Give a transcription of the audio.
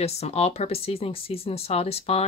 Just some all-purpose seasoning, seasoning salt is fine.